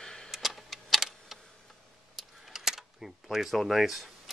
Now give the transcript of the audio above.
Thing plays so nice.